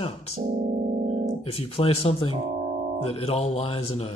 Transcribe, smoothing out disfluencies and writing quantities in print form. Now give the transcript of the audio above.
If you play something that it all lies in a